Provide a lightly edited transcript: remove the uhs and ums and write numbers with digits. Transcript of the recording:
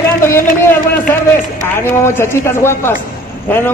Bienvenidas, buenas tardes. Ánimo, muchachitas guapas.